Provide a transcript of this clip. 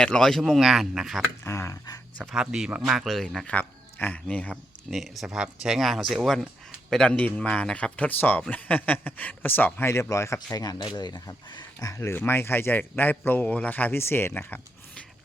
800 ชั่วโมงงานนะครับ สภาพดีมากๆเลยนะครับนี่ครับนี่สภาพใช้งานของเสี่ยอ้วนไปดันดินมานะครับ ทดสอบ ทดสอบให้เรียบร้อยครับใช้งานได้เลยนะครับ หรือไม่ใครจะได้โปรราคาพิเศษนะครับ